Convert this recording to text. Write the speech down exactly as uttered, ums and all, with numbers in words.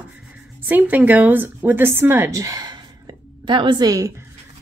Same thing goes with the smudge. That was a